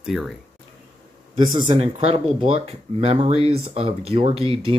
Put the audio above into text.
Theory. This is an incredible book, Memories of Georgi D.